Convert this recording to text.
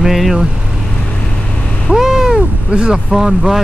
Manually. Woo! This is a fun bike.